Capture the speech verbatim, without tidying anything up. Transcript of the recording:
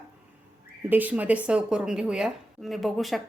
डिशमध्ये सर्व करून घेऊया. तुम्ही बघू शकता.